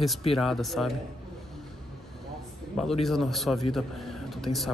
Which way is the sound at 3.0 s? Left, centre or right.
Centre.